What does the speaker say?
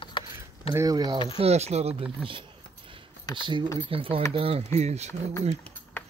And here we are, the first lot of bins. Let's see what we can find down here, shall we?